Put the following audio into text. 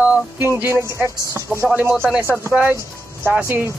King G X, huwag nyo kalimutan na i-subscribe. Tsaka si